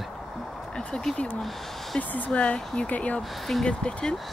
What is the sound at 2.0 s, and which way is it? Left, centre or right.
Speech, left.